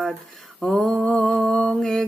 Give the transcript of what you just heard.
ওং।